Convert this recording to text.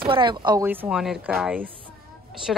What I've always wanted, guys. Should